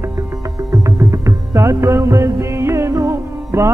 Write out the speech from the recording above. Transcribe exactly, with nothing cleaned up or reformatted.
ತತ್ವಮಸಿಯನು.